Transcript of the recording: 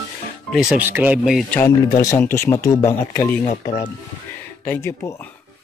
Please subscribe my channel, Val Santos Matubang at Kalingap Rab. Thank you po.